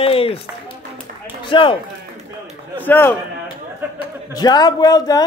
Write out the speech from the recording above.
Amazed. So, job well done.